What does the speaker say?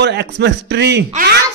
For Xmas tree.